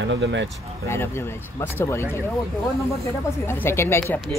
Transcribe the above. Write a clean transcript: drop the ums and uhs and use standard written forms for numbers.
Man of the match. Man of the match. मस्त bowling केली. आता सेकंड match आपली.